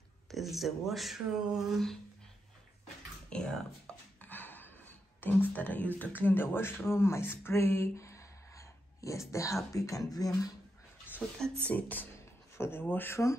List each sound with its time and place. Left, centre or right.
0.3 s speech: centre
3.3 s speech: centre
4.2 s a sound: left
5.2 s speech: left
6.9 s speech: left
7.9 s a sound: left
9.3 s speech: left
11.4 s speech: centre
11.7 s speech: left
12.5 s speech: left
13.1 s speech: left